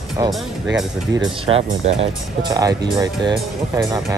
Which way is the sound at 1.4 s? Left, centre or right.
Right.